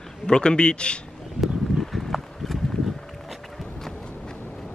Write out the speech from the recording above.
Broken Beach.